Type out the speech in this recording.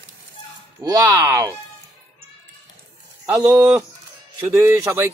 Wow, hello, শুধু সবাই।